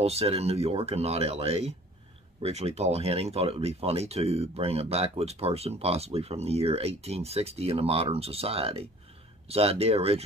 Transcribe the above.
Set in New York and not L.A. Originally, Paul Henning thought it would be funny to bring a backwoods person, possibly from the year 1860, into modern society. His idea originally